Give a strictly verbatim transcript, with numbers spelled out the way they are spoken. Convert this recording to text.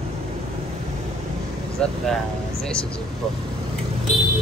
Rất là dễ sử dụng thôi.